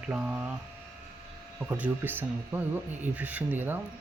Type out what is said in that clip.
ఇట్లా ఒకటి చూపిస్తాను మీకు. ఇగో ఈ ఫిష్ ఉంది కదా.